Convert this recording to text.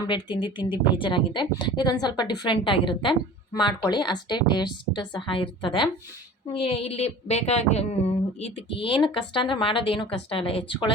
Omelette ತಿಂದು ತಿಂದು ಬೇಜಾರಾಗಿದ್ದರೆ ಇದೊಂದು ಸ್ವಲ್ಪ ಡಿಫ್ರೆಂಟಾಗಿರುತ್ತೆ, ಮಾಡ್ಕೊಳ್ಳಿ, ಅಷ್ಟೇ ಟೇಸ್ಟ್ ಸಹ ಇರ್ತದೆ. ಇಲ್ಲಿ ಬೇಕಾಗಿ ಇದಕ್ಕೆ ಏನು ಕಷ್ಟ ಅಂದರೆ ಮಾಡೋದೇನು ಕಷ್ಟ ಇಲ್ಲ, ಹೆಚ್ಕೊಳ್ಳೋ.